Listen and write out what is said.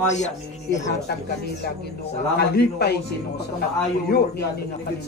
Ihatag kanila, Ginoo, kalipay, Salamat, Ginoo, sa imong Ginoo, sa pagkamaayo, Lord God, niini nga.